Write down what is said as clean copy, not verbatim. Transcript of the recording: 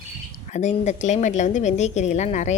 அது இந்த கிளைமேட்டில் வந்து வெந்தயக்கீரையெல்லாம் நிறைய.